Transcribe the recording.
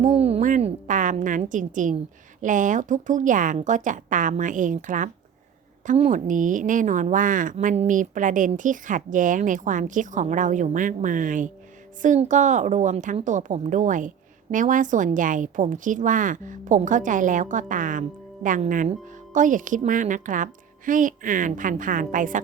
มุ่งมั่นตามนั้นจริงๆ แล้วทุกๆอย่างก็จะตามมาเองครับ ทั้งหมดนี้แน่นอนว่ามันมีประเด็นที่ขัดแย้งในความคิดของเราอยู่มากมาย ซึ่งก็รวมทั้งตัวผมด้วย แม้ว่าส่วนใหญ่ผมคิดว่าผมเข้าใจแล้วก็ตาม ดังนั้นก็อย่าคิดมากนะครับ ให้อ่านผ่านๆไปสัก